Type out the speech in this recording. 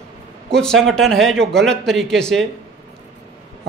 कुछ संगठन है जो गलत तरीके से।